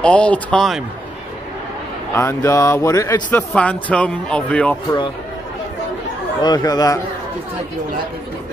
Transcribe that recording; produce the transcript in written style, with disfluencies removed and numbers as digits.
All time. And it's the Phantom of the Opera. Look at that. Just take it all out.